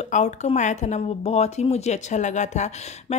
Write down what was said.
Outcome आया था ना वो बहुत ही मुझे अच्छा लगा था। मैं।